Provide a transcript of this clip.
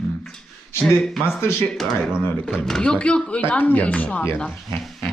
Şimdi MasterChef... Hayır, onu öyle koymuyoruz. Bak, Yok, yok, bak, yanmıyor şu anda. Yanıyor.